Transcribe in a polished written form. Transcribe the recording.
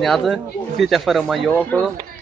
Nează, Vitea fără maiou acolo.